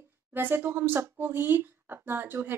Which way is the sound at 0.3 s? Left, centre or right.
Right.